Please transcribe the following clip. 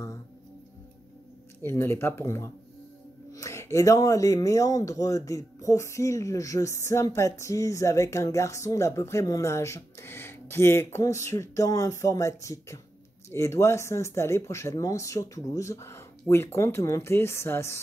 Il ne l'est pas pour moi. Et dans les méandres des profils, je sympathise avec un garçon d'à peu près mon âge, qui est consultant informatique et doit s'installer prochainement sur Toulouse, où il compte monter sa